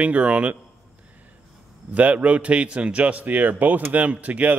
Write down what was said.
Finger on it, that rotates and adjusts the air. Both of them together.